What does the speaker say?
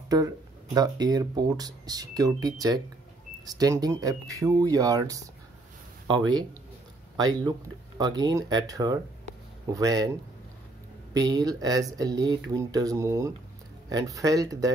After the airport's security check, standing a few yards away, I looked again at her, wan, pale as a late winter's moon, and felt that.